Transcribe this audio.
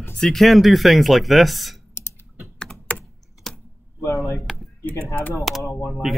So you can do things like this. Where like you can have them all on one line.